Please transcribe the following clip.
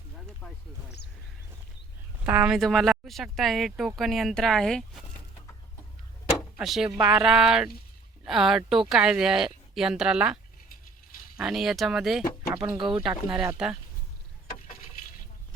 तर आम्ही तुम्हाला बघू शकता, हे टोकन यंत्र आहे. असे 12 टोक आहेत या यंत्राला आणि याच्यामध्ये आपण गहू टाकणार आहे आता.